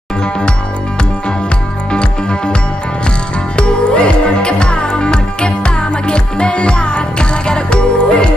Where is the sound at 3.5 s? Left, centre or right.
Left.